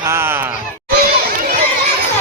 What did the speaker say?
हा.